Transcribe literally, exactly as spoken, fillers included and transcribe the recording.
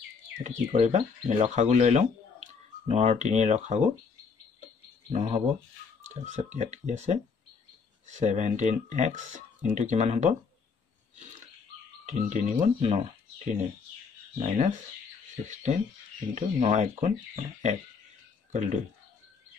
এইটো কি কৰিবা? আমি লসাগু লৈ লওঁ। ন আৰু তিনি লসাগু ন হ'ব। তাৰপিছত ইয়াত কি আছে? Seventeen x into কিমান হ'ব? তিনি তিনি গুণ ন, তিনি minus sixteen into ন এক গুণ ন, এক ইকুৱেল দুই।